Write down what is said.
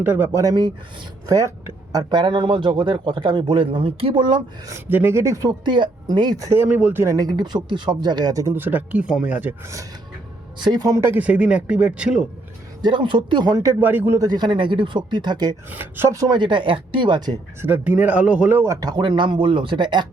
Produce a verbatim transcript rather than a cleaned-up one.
ব্যাপারে আমি ফ্যাক্ট আর প্যারানর্মাল জগতের কথাটা আমি বলে দিলাম। আমি কী বললাম যে নেগেটিভ শক্তি নেই সে আমি বলছি না, নেগেটিভ শক্তি সব জায়গায় আছে, কিন্তু সেটা কী ফর্মে আছে, সেই ফর্মটা কি সেই দিন অ্যাক্টিভেট ছিল? যেরকম সত্যি হন্টেড বাড়িগুলোতে যেখানে নেগেটিভ শক্তি থাকে, সব সময় যেটা অ্যাক্টিভ আছে সেটা দিনের আলো হলেও আর ঠাকুরের নাম বললেও সেটা।